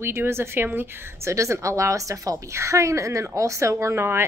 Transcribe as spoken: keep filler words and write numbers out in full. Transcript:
We do as a family, so it doesn't allow us to fall behind, and then also we're not.